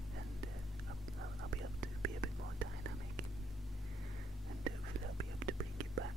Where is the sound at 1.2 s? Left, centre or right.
Right.